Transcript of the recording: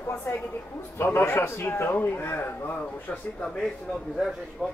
Consegue de custo? Só dá o chassi então e... É, o chassi também, se não quiser, a gente compra.